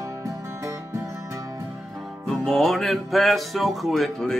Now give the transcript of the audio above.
The morning passed so quickly.